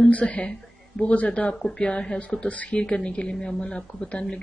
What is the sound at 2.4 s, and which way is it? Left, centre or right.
Speech, left.